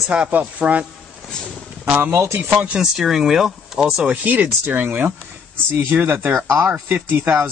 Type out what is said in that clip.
Let's hop up front. Multi-function steering wheel, also a heated steering wheel. See here that there are 50,000.